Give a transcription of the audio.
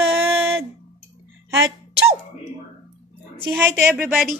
Achoo! Say hi to everybody.